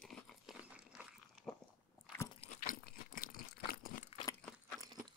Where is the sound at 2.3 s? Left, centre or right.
Left.